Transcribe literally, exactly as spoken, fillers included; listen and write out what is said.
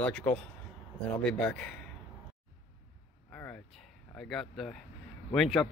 Electrical, then I'll be back. All right, I got the winch up.